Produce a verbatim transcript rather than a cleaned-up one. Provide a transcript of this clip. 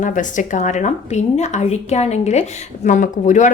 Best. കാരണം പിന്നെ അഴിക്കുകയാണെങ്കിൽ നമുക്ക് ഒരുപാട്.